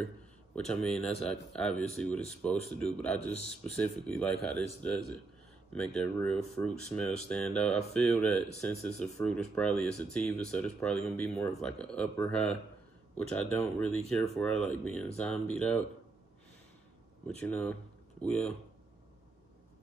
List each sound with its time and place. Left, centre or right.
0.7 s speech: centre
4.3 s speech: right
5.8 s speech: centre
17.4 s speech: centre